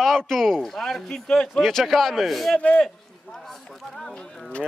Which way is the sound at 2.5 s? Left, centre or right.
Centre.